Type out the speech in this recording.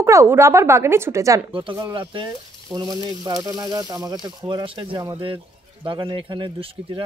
Rubber বাগানে ছুটে যান। গতকাল রাতে অনুমানিক 12টা নাগাদ আমার কাছে খবর আসে যে আমাদের বাগানে এখানে দুষ্কৃতীরা।